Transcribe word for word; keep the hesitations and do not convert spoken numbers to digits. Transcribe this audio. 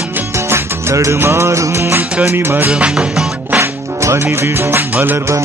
தடுமாறும் கனிமரம், பனிவிழும் மலர்வனம்.